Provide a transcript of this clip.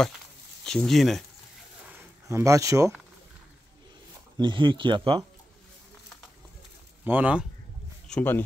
Kingine ambacho ni hiki hapa. Umeona chumba ni.